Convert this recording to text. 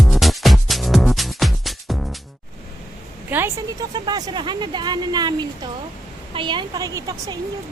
Guys, andito ako sa basurahan. Nadaanan namin to. Ayan, pakikita ko sa inyo.